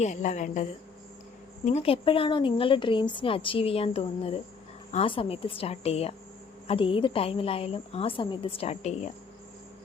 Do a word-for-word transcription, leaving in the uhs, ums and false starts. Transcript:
അല്ല വേണ്ടത്. നിങ്ങൾക്ക് എപ്പോഴാണോ നിങ്ങളുടെ ഡ്രീംസിനെ അച്ചീവ് ചെയ്യാൻ തോന്നുന്നത്, ആ സമയത്ത് സ്റ്റാർട്ട് ചെയ്യുക. അത് ഏത് ടൈമിലായാലും ആ സമയത്ത് സ്റ്റാർട്ട് ചെയ്യുക.